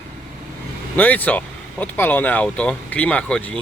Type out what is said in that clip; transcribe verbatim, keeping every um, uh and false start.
No i co? Odpalone auto, klima chodzi.